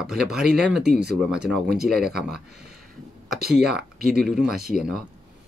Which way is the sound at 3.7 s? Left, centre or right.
Centre.